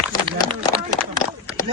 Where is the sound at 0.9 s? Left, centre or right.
Centre.